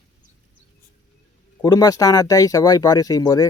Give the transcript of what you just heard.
குடும்பஸ்தானத்தை செவ்வாய் பார்வை செய்யும்போது.